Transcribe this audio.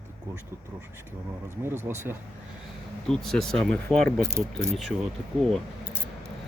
Також тут трошечки воно розмерзлося. Тут це саме фарба, тобто нічого такого.